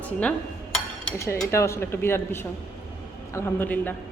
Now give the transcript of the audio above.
না, এটাও আসলে একটা বিরাট বিষয়, আলহামদুলিল্লাহ।